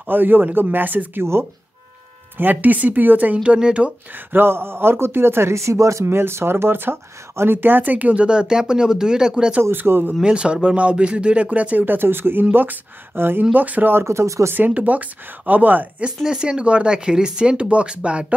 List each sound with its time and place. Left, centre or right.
0.0 s speech: right
2.3 s speech: right
3.4 s speech: right
4.3 s speech: right
6.0 s speech: right; by 9.6 s centre
9.6 s speech: right
10.2 s speech: right
11.8 s speech: right
13.4 s speech: right
13.9 s speech: right
14.7 s speech: right
16.3 s speech: centre